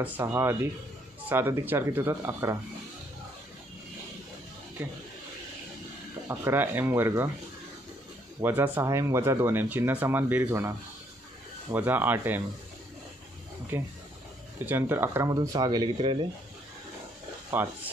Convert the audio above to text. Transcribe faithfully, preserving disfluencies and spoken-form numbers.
सहा अधिक सात अधिक चार किती होतात? अकरा. ओके, अकरा एम वर्ग वजा सहा एम वजा दोन एम, चिन्ह समान बेरीज होणार, वजा आठ एम. ओके, त्याच्यानंतर अकरामधून सहा गेले, किती राहिले? पाच.